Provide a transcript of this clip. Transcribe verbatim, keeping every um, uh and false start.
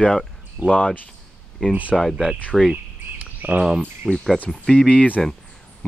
Out, lodged inside that tree. Um, we've got some Phoebes and